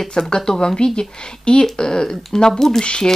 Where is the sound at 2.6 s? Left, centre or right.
Centre.